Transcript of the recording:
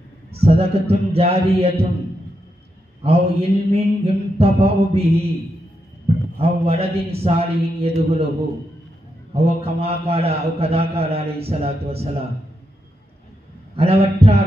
சதகத்துன் ஜாரியத்துன் அவ் இல்மின் யுன்தஃபஉ பிஹி அவ் வலதின் சாலிஹின் யதுகுலஹு அவ கமா கால அவ் கதா கால அலைஹி ஸலாத்து வஸலாம். அளவற்ற.